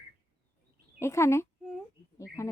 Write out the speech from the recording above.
এখানে। এখানে।